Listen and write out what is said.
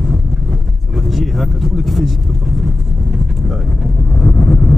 ثم نجي هكا تقول لك كيفاش جيت بالضبط.